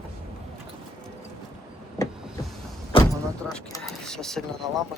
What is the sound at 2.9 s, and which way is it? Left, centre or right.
Vehicle, left.